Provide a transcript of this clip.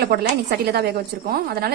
போடல, இன்னைக்கு சட்டியில தான் வேக வச்சிருக்கோம். அதனால.